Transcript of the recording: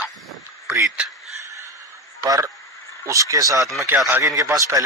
प्रीत। पर उसके साथ में क्या था कि इनके पास पहले।